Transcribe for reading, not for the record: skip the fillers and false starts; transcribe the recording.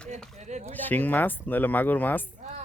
শিং মাছ নইলে মাগুর মাছ।